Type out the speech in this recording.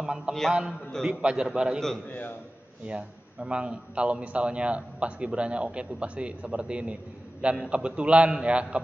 Teman-teman di Pajarbara ini. Iya. Memang kalau misalnya paskibranya oke tuh pasti seperti ini. Dan kebetulan ya,